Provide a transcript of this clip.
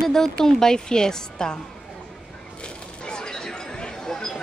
Ano daw tong Buy Fiesta?